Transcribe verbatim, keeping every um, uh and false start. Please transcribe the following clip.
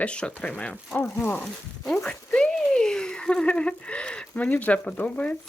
Те, що отримаю. Ага. Ух ти! Мені вже подобається.